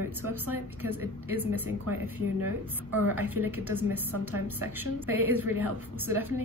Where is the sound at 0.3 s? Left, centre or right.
Centre.